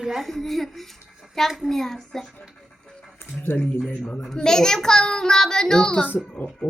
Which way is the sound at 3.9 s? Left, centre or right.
Left.